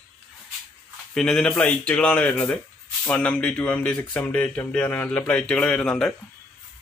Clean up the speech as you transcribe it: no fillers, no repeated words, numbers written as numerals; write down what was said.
പിന്നെ ഇതിന്റെ പ്ലേറ്റുകളാണ് വരുന്നത്. 1 MD, 2 MD, 6 MD, 8 MD അങ്ങനെയുള്ള പ്ലേറ്റുകൾ വരുന്നുണ്ട്.